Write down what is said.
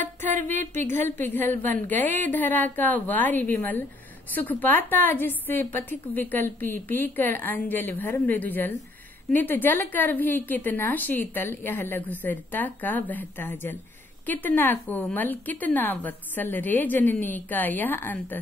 पत्थर वे पिघल पिघल बन गए धरा का वारि विमल। सुख पाता जिससे पथिक विकल्पी पीकर अंजलि भर मृदुजल। नित जल कर भी कितना शीतल यह लघु सरिता का बहता जल। कितना कोमल कितना वत्सल रे जननी का यह अंत।